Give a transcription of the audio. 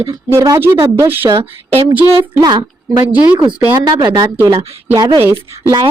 निर्वाचित अध्यक्ष MJF ला मंजिरी खुसपे यांना प्रदान केला. यावेळेस.